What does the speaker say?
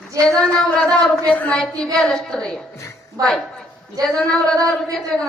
ज्याचा नवरा दारू पेत नाही ती बॅलस्टर आहे बाई. ज्याचा नवरा दारू पितोय का?